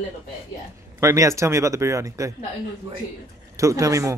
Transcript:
Little bit, yeah. Right, Miaz, tell me about the biryani. Go. That annoys me too. Tell me more.